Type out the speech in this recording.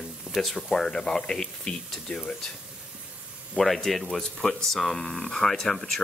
This required about 8 feet to do it. What I did was put some high temperature